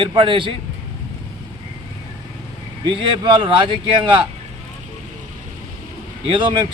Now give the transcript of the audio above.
ఏర్పాటు చేసి బీజేపీ వాళ్ళు రాజకీయంగా ఏదో మేము.